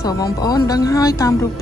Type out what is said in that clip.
So បងប្អូនដឹងហើយតាមរូប។